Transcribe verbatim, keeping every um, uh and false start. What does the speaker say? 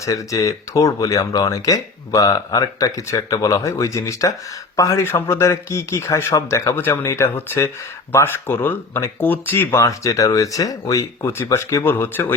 যে থোড় বলি আমরা অনেকে, বা আরেকটা কিছু একটা বলা হয়, ওই জিনিসটা পাহাড়ি সম্প্রদায়ের কি কি খায় সব দেখাবো। যেমন এটা হচ্ছে বাঁশকরল, মানে কচি বাঁশ যেটা রয়েছে, ওই কচি বাঁশ কেবল হচ্ছে ওই।